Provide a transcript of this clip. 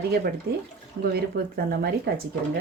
அதிகப்படுத்தி உங்கள் விருப்பத்துக்கு தகுந்த மாதிரி காய்ச்சிக்கிறங்க.